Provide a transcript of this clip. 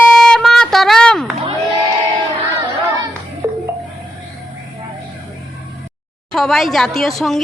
মাতরম। সবাই জাতীয় সঙ্গীত।